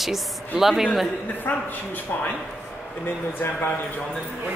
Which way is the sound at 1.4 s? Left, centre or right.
Left.